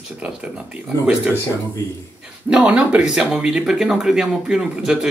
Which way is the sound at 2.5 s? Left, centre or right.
Centre.